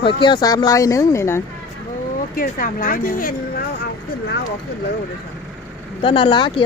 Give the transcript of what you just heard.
ข่อยเกี่ยว 3 ไร่หนึ่งนี่นะ โอ้ เกี่ยว 3 ไร่หนึ่ง เอาที่เห็นเราเอาขึ้นเล้า เอาขึ้นเล้าเลยค่ะ ตอนนั้นละเกี่ยว